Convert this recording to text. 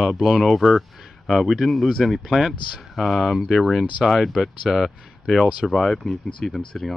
Blown over. We didn't lose any plants. They were inside, but they all survived, and you can see them sitting